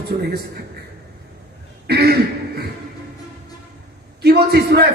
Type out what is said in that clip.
চলে গেছে। কি বলছি? সূরা।